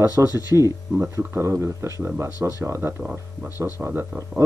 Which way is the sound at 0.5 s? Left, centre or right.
Centre.